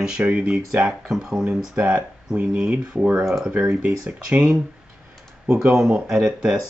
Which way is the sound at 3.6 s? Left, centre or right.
Centre.